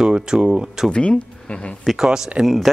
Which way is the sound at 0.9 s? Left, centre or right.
Left.